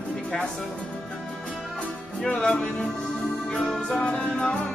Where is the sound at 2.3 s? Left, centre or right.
Left.